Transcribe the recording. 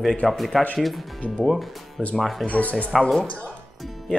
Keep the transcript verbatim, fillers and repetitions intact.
Ver aqui o aplicativo, de boa, no smartphone que você instalou. E